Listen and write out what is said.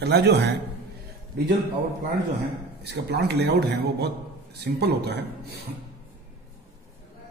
पहला जो है diesel power plant जो है, इसका प्लांट लेआउट है वो बहुत सिंपल होता है।